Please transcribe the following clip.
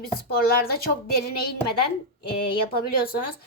Sporlarda çok derine inmeden yapabiliyorsunuz.